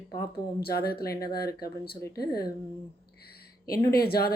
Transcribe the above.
பார்ப்போம் ஜாதகத்தில் என்னதான் இருக்குது அப்படின்னு சொல்லிட்டு என்னுடைய ஜாதகம்.